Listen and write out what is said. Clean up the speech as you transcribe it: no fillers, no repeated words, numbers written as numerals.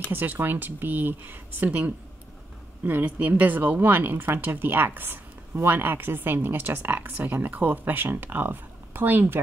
Because there's going to be something known as the invisible 1 in front of the x. 1x is the same thing as just x. So again, the coefficient of plane.